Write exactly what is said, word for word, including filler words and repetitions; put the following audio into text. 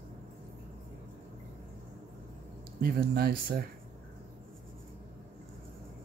Even nicer.